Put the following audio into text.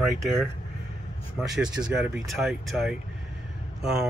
Right there. My shit's just got to be tight, tight.